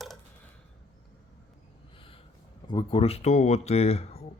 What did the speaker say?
Використовувати.